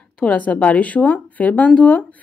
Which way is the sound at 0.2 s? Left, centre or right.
Centre.